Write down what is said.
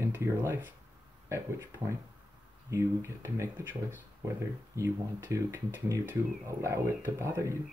Into your life, at which point you get to make the choice whether you want to continue to allow it to bother you.